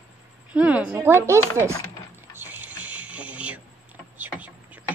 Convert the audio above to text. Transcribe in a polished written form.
What is this?